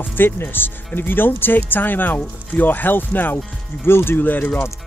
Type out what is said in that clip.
Fitness. And if you don't take time out for your health now, you will do later on.